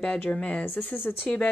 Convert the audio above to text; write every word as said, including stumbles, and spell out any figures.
Bedroom is. This is a two